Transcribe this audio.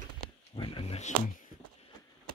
Went in this one.